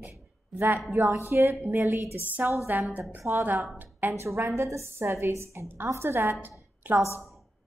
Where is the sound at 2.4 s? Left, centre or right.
Right.